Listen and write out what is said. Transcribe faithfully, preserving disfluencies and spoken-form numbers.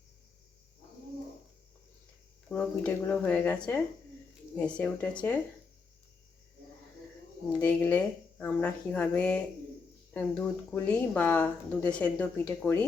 পুরো পিঠেগুলো হয়ে গেছে, ভেসে উঠেছে। দেখলে আমরা কিভাবে দুধ কুলি বা দুধে সেদ্ধ পিঠে করি।